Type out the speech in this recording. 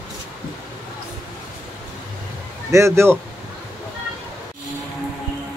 दे दो।